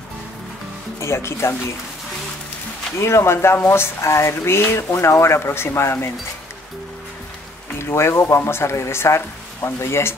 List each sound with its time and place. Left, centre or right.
0.9 s speech: left
3.0 s speech: left
7.8 s speech: left